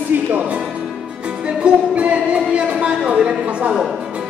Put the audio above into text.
Del cumple de mi hermano del año pasado.